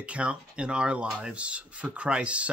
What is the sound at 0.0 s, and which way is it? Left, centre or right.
Speech, right.